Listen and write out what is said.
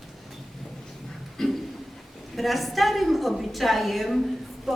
Prastarym obiczajem w